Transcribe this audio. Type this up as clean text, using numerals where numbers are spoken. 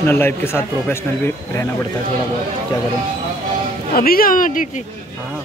Life के साथ professional भी रहना पड़ता है थोड़ा बहुत, क्या करें। अभी जाना ड्यूटी? हाँ।